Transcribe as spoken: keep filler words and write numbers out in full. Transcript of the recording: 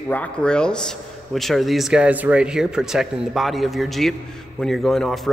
Rock rails, which are these guys right here, protecting the body of your Jeep when you're going off-road.